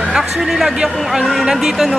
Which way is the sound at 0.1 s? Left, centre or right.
Centre.